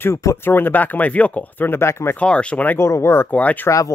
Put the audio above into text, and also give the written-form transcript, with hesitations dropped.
to throw in the back of my vehicle, throw in the back of my car. So when I go to work or I travel